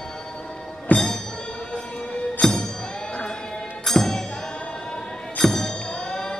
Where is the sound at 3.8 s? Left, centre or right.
Centre.